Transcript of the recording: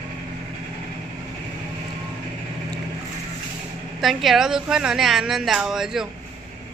તને કેળો દુખો ને અને આનંદ આવે જો.